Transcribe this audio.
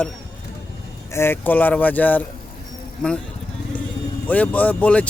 কলার বাজার, মানে ওই বলে।